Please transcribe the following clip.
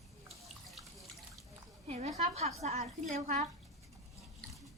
เห็นไหมครับ ผักสะอาดขึ้นเร็วครับ